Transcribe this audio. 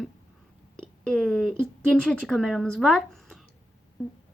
Geniş açı kameramız var.